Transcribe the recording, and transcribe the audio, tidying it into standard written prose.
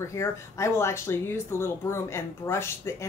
Here, I will actually use the little broom and brush the